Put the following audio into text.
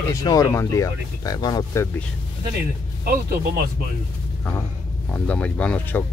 És Normandia. Van ott több is. De nézd, autóban maszkba ül. Aha, mondom, hogy van ott sok.